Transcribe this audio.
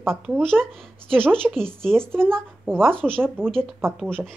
Потуже, стежочек, естественно, у вас уже будет потуже.